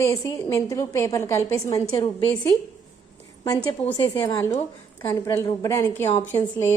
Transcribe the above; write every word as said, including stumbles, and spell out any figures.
వేసి మెంతులు పేపర్లు కలిపేసి మంచిగా రుబ్బేసి మంచిగా పూసేసేవాళ్ళు. కానీ ఇప్పుడు అలా రుబ్బడానికి ఆప్షన్స్ లేవు.